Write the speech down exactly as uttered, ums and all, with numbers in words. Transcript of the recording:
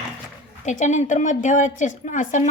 त्याच्यानंतर मध्यावरचे असा.